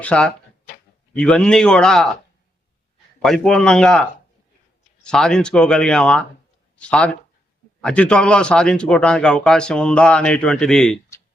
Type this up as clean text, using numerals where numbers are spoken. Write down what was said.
ఇవన్నీ కూడా పరిపూర్ణంగా సాధించుకోగలిగామా, అతి త్వరలో సాధించుకోవటానికి అవకాశం ఉందా అనేటువంటిది.